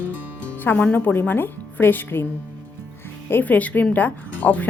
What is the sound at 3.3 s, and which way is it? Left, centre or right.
Speech, left.